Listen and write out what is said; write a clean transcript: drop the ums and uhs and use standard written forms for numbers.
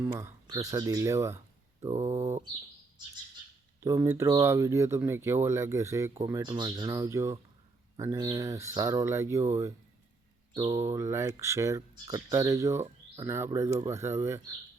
પ્રસાદી લેવા. તો મિત્રો, આ વિડીયો તમને કેવો લાગે છે કોમેન્ટમાં જણાવજો અને સારો લાગ્યો હોય તો લાઈક, શેર કરતા રહેજો. અને આપણે જો પાછા હવે.